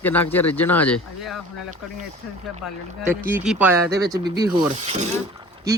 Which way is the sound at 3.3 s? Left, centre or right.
Centre.